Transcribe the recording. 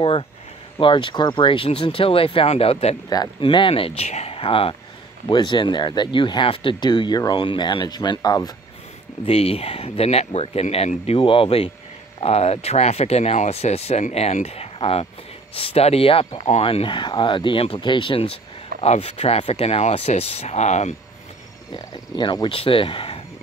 Large corporations until they found out that that manage was in there, that you have to do your own management of the network and do all the traffic analysis and study up on the implications of traffic analysis, which the